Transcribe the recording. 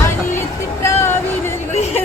അനിയത്തിപ്രാവിനെ.